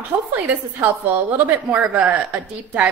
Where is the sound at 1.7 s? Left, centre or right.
Right.